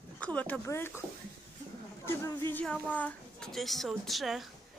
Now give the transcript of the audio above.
Chyba to byk. Gdybym wiedziała, tutaj są trzech.